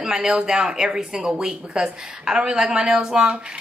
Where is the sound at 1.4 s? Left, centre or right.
Centre.